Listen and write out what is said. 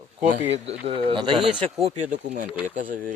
Копії Надається копія документу, яка завіряє.